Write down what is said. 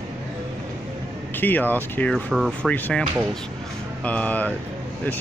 Kiosk here for free samples. This